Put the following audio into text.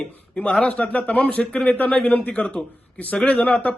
मी महाराष्ट्रातल्या तमाम शेतकरी नेत्यांना विनंती करतो की सगळेजण आता.